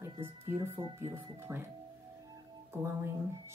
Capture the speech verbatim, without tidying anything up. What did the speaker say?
Like this beautiful, beautiful plant. Glowing,